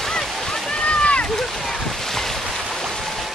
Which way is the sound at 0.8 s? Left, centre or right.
Left.